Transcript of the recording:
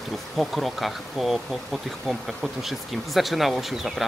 Po krokach, po tych pompkach, po tym wszystkim zaczynało się już naprawdę.